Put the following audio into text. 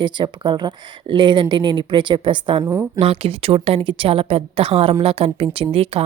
చెప్పగలరా? లేదంటే నేను ఇప్పుడే చెప్పేస్తాను. నాకు ఇది చూడటానికి చాలా పెద్ద హారంలా కనిపించింది.